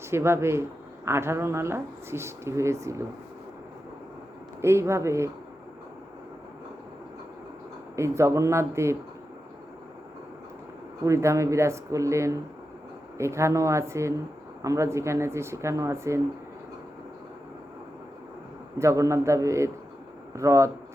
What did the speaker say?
সেভাবে 18 নালা সৃষ্টি হয়েছিল। এইভাবে এই জগন্নাথ দেব পুরীধামে বিরাজ করলেন, এখানেও আছেন, আমরা যেখানে আছি সেখানেও আছেন। জগন্নাথ দেবের রথ।